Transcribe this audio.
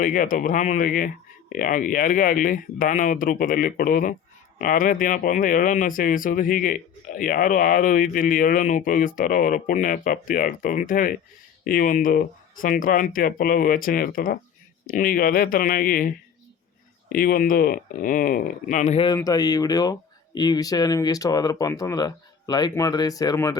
ಅಥವಾ ಬ್ರಾಹ್ಮಣರಿಗೆ ಯಾರಿಗೇ ಆಗಲಿ ದಾನದ ರೂಪದಲ್ಲಿ ಕೊಡುವುದು. ಆರನೇದು ಏನಪ್ಪ ಅಂದರೆ ಎಳ್ಳನ್ನು ಸೇವಿಸುವುದು. ಹೀಗೆ ಯಾರು ಆರು ರೀತಿಯಲ್ಲಿ ಎಳ್ಳನ್ನು ಉಪಯೋಗಿಸ್ತಾರೋ ಅವರ ಪುಣ್ಯ ಪ್ರಾಪ್ತಿ ಆಗ್ತದೆ ಅಂಥೇಳಿ ಈ ಒಂದು ಸಂಕ್ರಾಂತಿಯ ಫಲ ವಿವೇಚನೆ ಇರ್ತದೆ. ಈಗ ಅದೇ ಥರನಾಗಿ ಈ ಒಂದು ನಾನು ಹೇಳಿದಂಥ ಈ ವಿಡಿಯೋ, ಈ ವಿಷಯ ನಿಮ್ಗೆ ಇಷ್ಟವಾದ್ರಪ್ಪ ಅಂತಂದ್ರೆ ಲೈಕ್ ಮಾಡಿರಿ, ಶೇರ್ ಮಾಡಿರಿ.